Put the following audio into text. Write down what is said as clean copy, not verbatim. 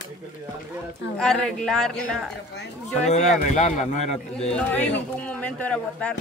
Arreglarla. Yo Solo era arreglarla, no era de, No, en ningún momento era botarla.